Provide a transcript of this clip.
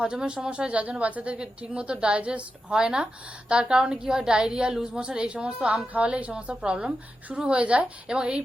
হজমের সমস্যা হয়, যার জন্য বাচ্চাদেরকে ঠিকমতো ডাইজেস্ট হয় না। তার কারণে কি হয়, diarrhoea, loose motion, এই সমস্ত আম খাওয়ালে এই সমস্ত প্রবলেম শুরু হয়ে যায়। এবং এই